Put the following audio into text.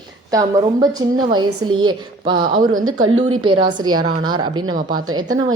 ரொம்ப சின்ன வயசுலேயே அவர் வந்து கல்லூரி பேராசிரியர் ஆனார் அப்படின்னு நம்ம பார்த்தோம். எத்தனை